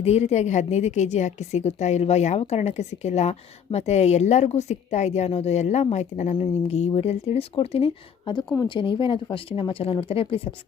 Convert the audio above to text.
ಇದೇ ರೀತಿಯಾಗಿ 15 ಕೆಜಿ ಅಕ್ಕಿ ಸಿಗುತ್ತಾ ಇಲ್ವಾ, ಯಾವ ಕಾರಣಕ್ಕೆ ಸಿಕ್ಕಿಲ್ಲ, ಮತ್ತು ಎಲ್ಲರಿಗೂ ಸಿಗ್ತಾ ಇದೆಯಾ ಅನ್ನೋದು ಎಲ್ಲ ಮಾಹಿತಿನ ನಾನು ನಿಮಗೆ ಈ ವಿಡಿಯೋದಲ್ಲಿ ತಿಳಿಸ್ಕೊಡ್ತೀನಿ. ಅದಕ್ಕೂ ಮುಂಚೆ ನೀವೇನಾದರೂ ಫಸ್ಟ್ ನಮ್ಮ ಚಾನಲ್ ನೋಡ್ತಾರೆ, ಪ್ಲೀಸ್.